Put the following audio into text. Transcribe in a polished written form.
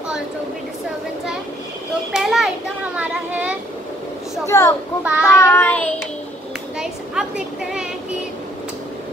और जो भी डिस्टर्बेंस है। तो पहला आइटम हमारा है चोको पाई। गाइस अब देखते हैं कि।